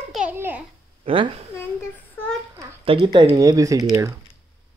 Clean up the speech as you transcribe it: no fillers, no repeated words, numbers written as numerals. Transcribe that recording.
ಹಾಂ, ತೆಗಿತಾ ಇದ್ದೀನಿ. ABCD ಹೇಳು.